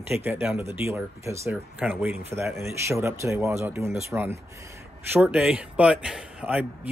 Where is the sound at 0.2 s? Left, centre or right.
Centre.